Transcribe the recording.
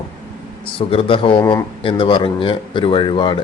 സുകൃതഹോമം എന്ന് പറഞ്ഞ് ഒരു വഴിപാട്.